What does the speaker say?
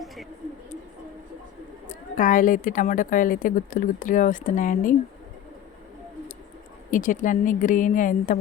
కాయలు అయితే టమాటా కాయలు అయితే గుత్తులు గుత్తులుగా వస్తున్నాయండి. ఈ చెట్లన్నీ గ్రీన్గా ఎంత.